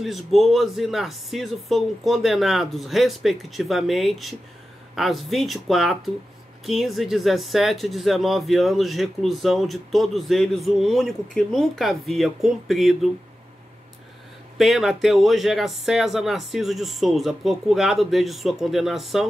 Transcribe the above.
Lisboas e Narciso foram condenados, respectivamente, às 24, 15, 17 e 19 anos de reclusão. De todos eles, o único que nunca havia cumprido pena até hoje era César Narciso de Souza, procurado desde sua condenação.